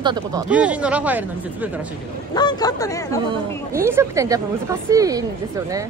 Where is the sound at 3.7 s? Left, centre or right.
Centre.